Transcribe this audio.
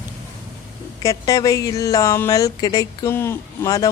கெட்டவையில்லாமல் கிடைக்கும்.